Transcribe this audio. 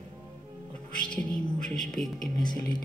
Opuštěný můžeš být i mezi lidmi.